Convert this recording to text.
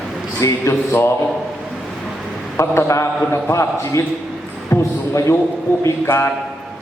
4.2 พัฒนาคุณภาพชีวิตผู้สูงอายุผู้พิการ